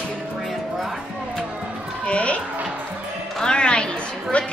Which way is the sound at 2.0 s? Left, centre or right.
Left.